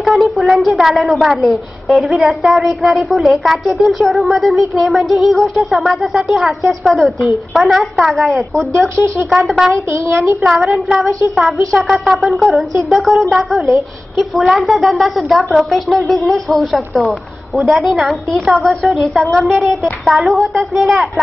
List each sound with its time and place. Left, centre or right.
0.0 s a woman's voice: centre
8.7 s speech: right
9.3 s a woman's voice: centre
10.0 s speech: right
10.4 s a woman's voice: centre